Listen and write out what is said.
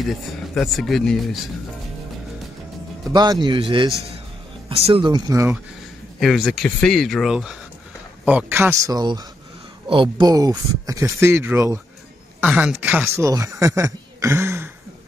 It. That's the good news. The bad news is I still don't know if it's a cathedral or castle or both a cathedral and castle.